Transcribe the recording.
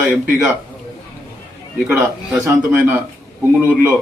ఎంపీగా ఇక్కడ ప్రశాంతమైన పుంగనూరులో.